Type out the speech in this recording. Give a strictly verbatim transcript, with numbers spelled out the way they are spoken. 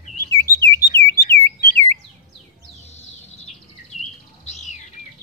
(no speech)